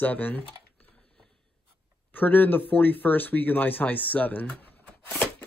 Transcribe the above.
Printed in the 41st week of 1997.